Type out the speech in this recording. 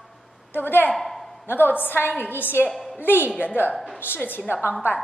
对不对？能够参与一些利人的事情的帮办。